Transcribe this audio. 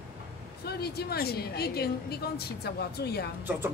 所以你这摆是已经，你讲饲十外水啊？十。